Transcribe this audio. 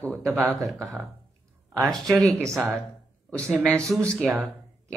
को दबाकर कहा। आश्चर्य के साथ उसने महसूस किया कि।